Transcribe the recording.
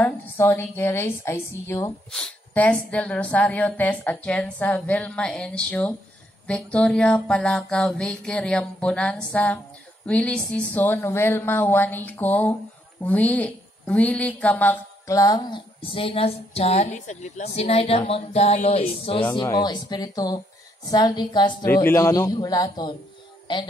Sonny Geres, I see you. Tess Del Rosario, Tess Atienza, Velma Encio, Victoria Palaca, Vicky Riambonanza, Willie Sison, Velma Juanico, Willie Kamaklang, Zena Chan, Sinaida Mondalo, Sosimo Espiritu, Saldi Castro, Lately lang, ano? Edie Hulaton. And